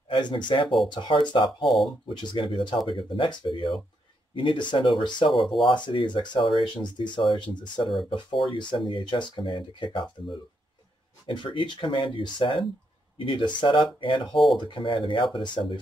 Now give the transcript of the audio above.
As an example, to hardstop home, which is going to be the topic of the next video, you need to send over several velocities, accelerations, decelerations, etc. before you send the HS command to kick off the move. And for each command you send, you need to set up and hold the command in the output assembly